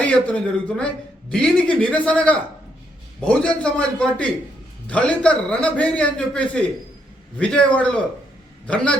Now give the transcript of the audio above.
ఎత్తున జరుగుతున్నాయి. దీనికి నిరసనగా బహుజన్ సమాజ్ పార్టీ దళిత రణభేరి అని చెప్పేసి విజయవాడలో ధర్నా.